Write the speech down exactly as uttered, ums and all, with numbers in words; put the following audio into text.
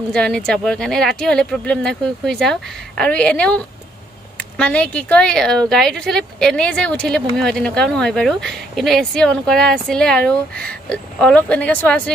জাৰ্ণিত যাবৰ কাৰণে। ৰাতি হ'লে প্ৰব্লেম নাই, শুই শুই যাওঁ। আৰু এনেও মানে কি কয়, গাড়ীত উঠিলে এনেই যে উঠিলে বমি হয় তেনেকুৱাও নহয় বাৰু, কিন্তু এ চি অন কৰা আছিলে আৰু অলপ এনেকৈ চোৱা চুই।